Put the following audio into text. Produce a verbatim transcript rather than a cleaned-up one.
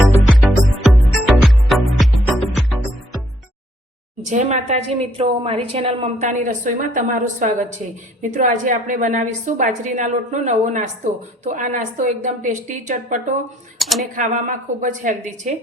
જય માતાજી મિત્રો, મારી ચેનલ મમતાની રસોઈમાં તમારું સ્વાગત છે. મિત્રો, આજે આપણે બનાવીશું બાજરીના લોટનો નવો નાસ્તો. તો આ નાસ્તો એકદમ ટેસ્ટી, ચટપટો અને ખાવામાં ખૂબ જ હેલ્ધી છે.